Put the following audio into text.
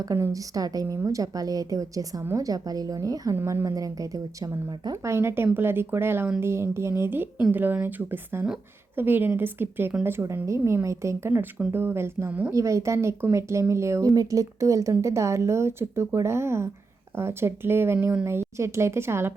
అక్కడ నుంచి స్టార్ట్ అయ్యి మేము జపాలి అయితే వచ్చేసాము. జపాలిలోని హనుమాన్ మందిరంకి అయితే వచ్చామన్నమాట. పైన టెంపుల్ అది కూడా ఎలా ఉంది ఏంటి అనేది ఇందులోనే చూపిస్తాను. సో వీడియోని అయితే స్కిప్ చేయకుండా చూడండి. మేమైతే ఇంకా నడుచుకుంటూ వెళ్తున్నాము. ఇవైతే అన్ని ఎక్కువ మెట్లేమీ లేవు. ఈ మెట్లు ఎక్కుతూ వెళ్తుంటే దారిలో చుట్టూ కూడా చెట్లు ఇవన్నీ ఉన్నాయి. చెట్లు అయితే చాలా.